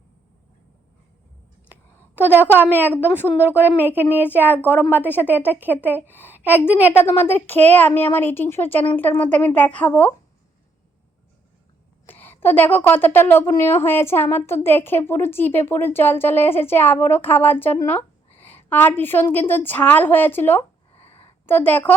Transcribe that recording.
তো দেখো আমি একদম সুন্দর করে মেখে নিয়েছি। আর গরম ভাতের সাথে এটা খেতে, একদিন এটা তোমাদের খেয়ে আমি আমার ইটিং শো চ্যানেলটার মধ্যে আমি দেখাবো। তো দেখো কতটা লোভনীয় হয়েছে, আমার তো দেখে পুরো জিভে পুরো জল চলে এসেছে আবারও খাওয়ার জন্য। আর ভীষণ কিন্তু ঝাল হয়েছিল। তো দেখো।